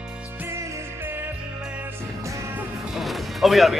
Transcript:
Oh, we got it.